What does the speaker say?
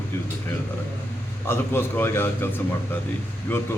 ಅಂತ ಹೇಳ್ತಾರೆ. ಅದಕ್ಕೋಸ್ಕರವಾಗಿ ಆ ಕೆಲಸ ಮಾಡ್ತಾ ಇದ್ದೀವಿ ಇವತ್ತು.